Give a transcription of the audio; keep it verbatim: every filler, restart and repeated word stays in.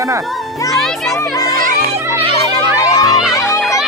ना।